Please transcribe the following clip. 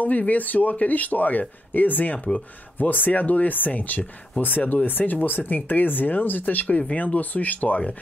Vivenciou aquela história. Exemplo, você é adolescente. Você é adolescente, você tem 13 anos e está escrevendo a sua história.